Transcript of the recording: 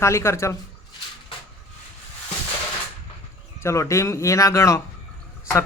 ખાલી કર, ચલ. ચલો, ટીમ એના ગણો.